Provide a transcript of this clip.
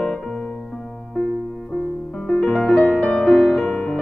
(no speech)